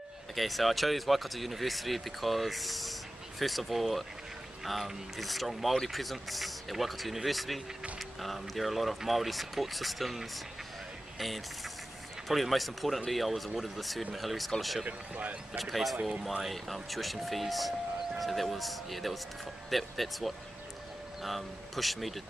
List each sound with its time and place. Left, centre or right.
0.4 s speech: centre
14.9 s speech: right
15.5 s speech: centre
16.0 s speech: right
16.4 s speech: centre